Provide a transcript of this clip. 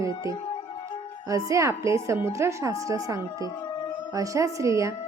मिळते, असे आपले समुद्रशास्त्र सांगते. अशा स्त्रिया.